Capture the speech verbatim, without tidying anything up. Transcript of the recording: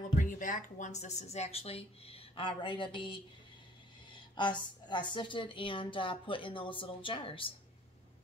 We'll bring you back once this is actually uh, ready to be uh, uh, sifted and uh, put in those little jars.